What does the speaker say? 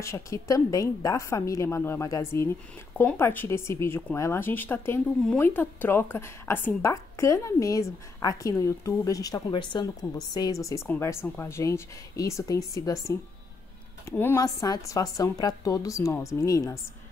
Aqui também da família Emanuel Magazine. Compartilhe esse vídeo com ela. A gente tá tendo muita troca, assim, bacana mesmo aqui no YouTube. A gente tá conversando com vocês, vocês conversam com a gente. E isso tem sido, assim, uma satisfação para todos nós, meninas.